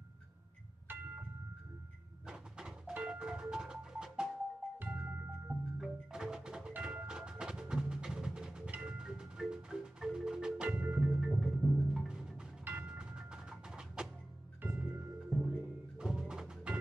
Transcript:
(no speech)